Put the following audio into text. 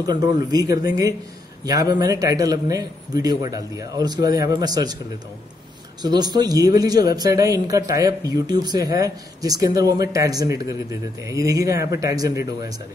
Control we कर देंगे। यहाँ पे मैंने टाइटल अपने वीडियो का डाल दिया और उसके बाद यहाँ पे मैं सर्च कर देता हूँ। सो दोस्तों ये वाली जो वेबसाइट है इनका टाई अप यूट्यूब से है, जिसके अंदर वो हमें टैग जनरेट करके दे देते हैं। ये देखिएगा यहाँ पे टैग जनरेट हो गए सारे।